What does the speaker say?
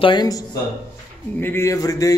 Times, maybe every day.